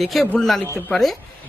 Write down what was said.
দেখে ভুল না লিখতে পারে।